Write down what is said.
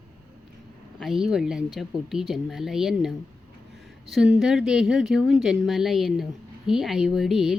आई वडिलांच्या पोटी जन्माला येणं, सुंदर देह घेऊन जन्माला येणं ही आईवडील.